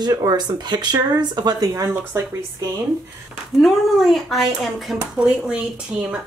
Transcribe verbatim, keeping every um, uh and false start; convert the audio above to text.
Or some pictures of what the yarn looks like reskeined. Normally I am completely team